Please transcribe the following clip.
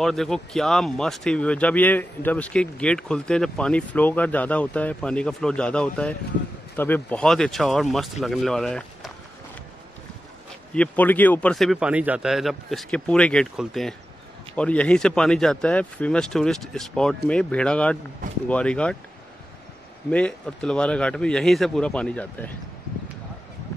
और देखो क्या मस्त ही व्यू है। जब इसके गेट खुलते हैं, जब पानी फ्लो का ज़्यादा होता है, पानी का फ्लो ज़्यादा होता है, तब ये बहुत ही अच्छा और मस्त लगने वाला है। ये पुल के ऊपर से भी पानी जाता है जब इसके पूरे गेट खुलते हैं, और यहीं से पानी जाता है famous tourist spot में, भेड़ाघाट, ग्वारी घाट में और तिलवारा घाट में, यहीं से पूरा पानी जाता है।